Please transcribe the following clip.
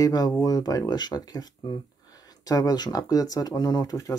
Sabre wohl bei den US-Streitkräften teilweise schon abgesetzt hat und nur noch durch das